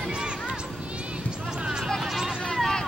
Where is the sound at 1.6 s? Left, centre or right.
Right.